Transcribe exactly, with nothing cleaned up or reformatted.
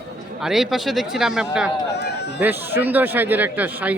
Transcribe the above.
আর এই পাশে দেখছিলাম একটা বেশ সুন্দর সাইজের একটা সাই।